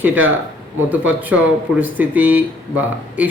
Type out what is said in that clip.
সেটা মধ্যপ্রাচ্য পরিস্থিতি বা এই।